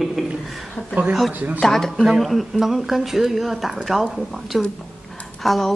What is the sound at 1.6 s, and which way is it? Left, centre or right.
Speech, centre.